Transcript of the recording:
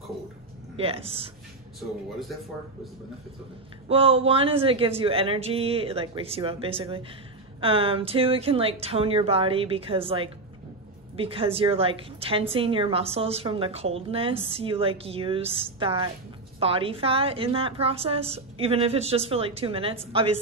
Cold. Yes. So what is that for? What's the benefits of it? Well, one is it gives you energy. It like wakes you up basically. Two, it can like tone your body because you're like tensing your muscles from the coldness, you like use that body fat in that process, even if it's just for like 2 minutes. Obviously.